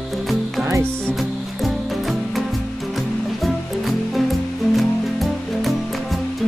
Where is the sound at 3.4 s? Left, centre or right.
Centre.